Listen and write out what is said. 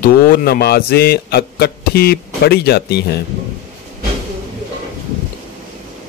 दो नमाजें इकट्ठी पढ़ी जाती हैं।